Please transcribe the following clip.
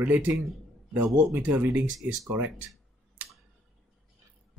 Relating the voltmeter readings is correct.